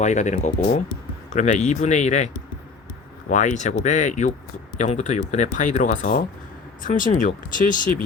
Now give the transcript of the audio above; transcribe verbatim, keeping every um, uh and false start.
Y가 되는 거고, 그러면 이분의 일에 y제곱에 육, 영부터 육분의 파이 들어가서 삼십육, 칠십이.